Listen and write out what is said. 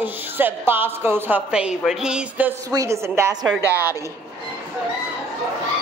She said Bosco's her favorite. He's the sweetest, and that's her daddy.